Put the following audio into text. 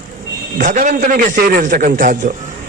ಭಗವಂತನಿಗೆ ಸೇರಿರ್ತಕ್ಕಂತಹದ್ದು.